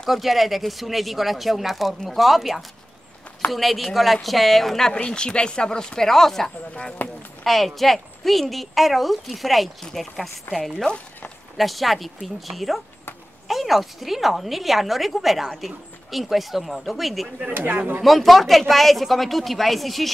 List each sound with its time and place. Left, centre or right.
0.1 s a woman's voice: centre
6.7 s speech: left
7.4 s a woman's voice: centre
11.5 s a woman's voice: centre
17.6 s speech: right
18.0 s a woman's voice: centre